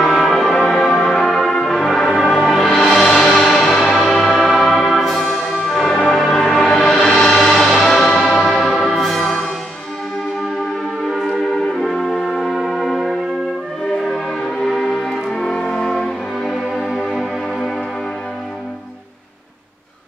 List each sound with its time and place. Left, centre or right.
0.0 s music: centre
5.2 s brass instrument: centre
6.0 s music: centre
9.2 s music: centre
11.1 s music: centre
11.7 s brass instrument: centre
13.9 s music: centre